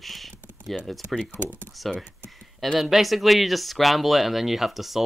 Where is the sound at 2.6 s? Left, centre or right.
Centre.